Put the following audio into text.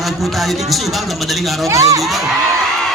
Po tayo dito. Gusto iba hanggang madaling araw tayo dito.